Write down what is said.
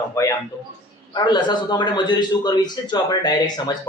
હોય આમ તો. પણ આપણે લસા શોધવા માટે મજૂરી શું કરવી છે? જો આપણે ડાયરેક્ટ સમજ.